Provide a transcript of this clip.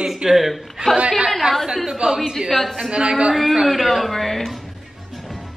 This game. Post-game analysis, Kobe just got screwed over.